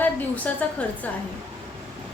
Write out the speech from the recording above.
दिवसाचा खर्च आहे.